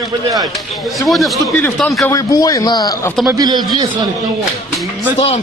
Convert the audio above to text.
Сегодня вступили в танковый бой на автомобиле L200 на легковом. С танком.